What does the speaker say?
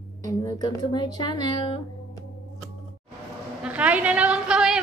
And welcome to my channel. Nakain na naman kami.